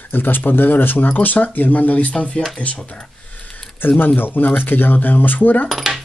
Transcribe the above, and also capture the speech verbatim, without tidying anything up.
El transpondedor es una cosa y el mando a distancia es otra. El mando, una vez que ya lo tenemos fuera,